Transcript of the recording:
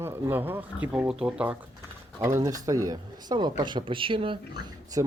Ногах, типу от отак, але не встає. Сама перша причина — це.